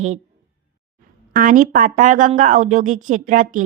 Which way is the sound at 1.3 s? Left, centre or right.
Right.